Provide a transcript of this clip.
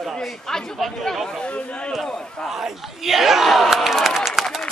A dziubek.